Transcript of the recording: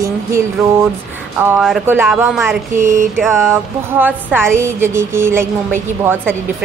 हिल roads और Colaba market, बहुत सारी जगह की, लाइक मुंबई की बहुत सारी डिफरेंट।